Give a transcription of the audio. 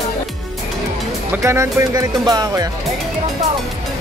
Magkano po yung ganitong baka, kuya?